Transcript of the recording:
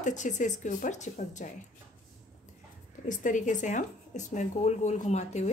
अच्छे से इसके ऊपर चिपक जाए। तो इस तरीके से हम इसमें गोल गोल घुमाते हुए।